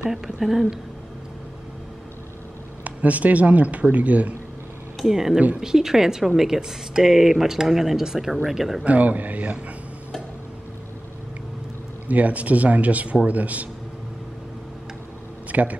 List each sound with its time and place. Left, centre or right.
0.1 s speech: centre
2.8 s speech: right
5.0 s speech: centre
8.8 s speech: right
12.1 s speech: right
15.5 s speech: right